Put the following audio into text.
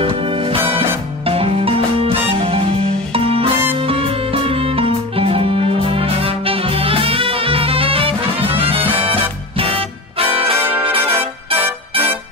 (no speech)